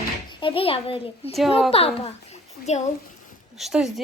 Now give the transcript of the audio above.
Это я вроде. Дякую. Ну, папа сделал. Что сделал?